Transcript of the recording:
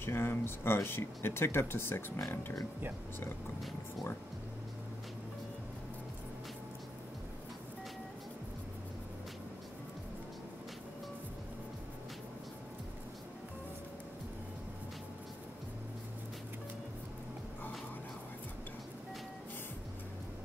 Gems. Oh, it ticked up to 6 when I entered. Yeah. So going down to 4. Oh no, I fucked up.